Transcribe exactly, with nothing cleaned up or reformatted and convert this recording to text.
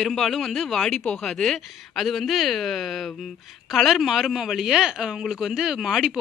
பெரும்பாலும் வந்து வாடி போகாது. அது வந்து கலர் மாறுமா வழிய உங்களுக்கு வந்து மாடி.